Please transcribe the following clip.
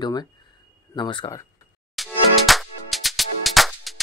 में। नमस्कार।